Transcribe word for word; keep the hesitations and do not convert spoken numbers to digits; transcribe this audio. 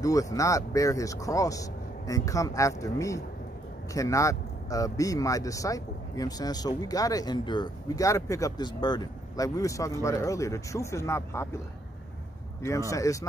Doeth not bear his cross and come after me cannot uh, be my disciple. You know what I'm saying? So we gotta endure. We gotta pick up this burden. Like we was talking about it earlier. The truth is not popular. You know what I'm saying? It's not.